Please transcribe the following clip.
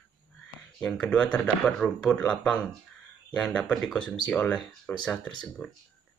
Yang kedua, terdapat rumput lapang yang dapat dikonsumsi oleh rusa tersebut.